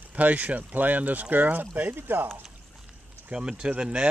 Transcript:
Patient playing this girl. It's a baby doll. Coming to the net.